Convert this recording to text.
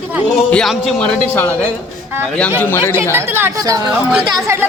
ही आमची मराठी शाळा काय? ही आमची मराठी शाळा. तुला आठवतं, तू त्या साईडला.